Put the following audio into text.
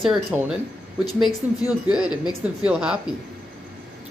Serotonin, which makes them feel good. It makes them feel happy.